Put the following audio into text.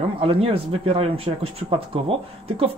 Ale nie wypierają się jakoś przypadkowo, tylko w